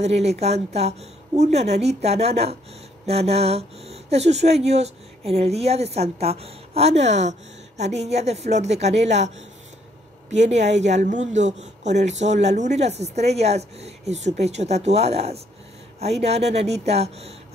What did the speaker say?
Le canta una nanita nana, nana, de sus sueños en el día de Santa Ana. La niña de flor de canela viene a ella al mundo con el sol, la luna y las estrellas en su pecho tatuadas. Ay, nana, nanita.